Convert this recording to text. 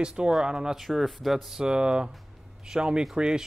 Store. I'm not sure if that's Xiaomi creation.